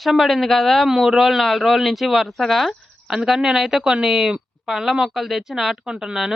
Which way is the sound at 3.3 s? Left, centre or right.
Centre.